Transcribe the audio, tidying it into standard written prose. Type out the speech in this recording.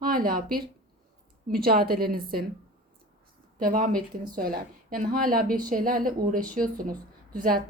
Hala bir mücadelenizin devam ettiğini söyler. Yani hala bir şeylerle uğraşıyorsunuz. Düzeltmek.